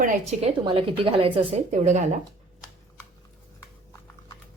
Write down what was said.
पण ऐच्छिक आहे, तुम्हाला किती घालायचं असेल तेवढं घाला.